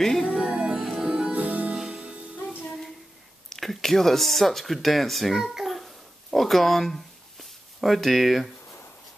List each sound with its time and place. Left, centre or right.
0.0 s music: centre
0.3 s music: centre
1.3 s music: right
1.8 s music: centre
2.6 s child singing: centre
3.4 s a sound: centre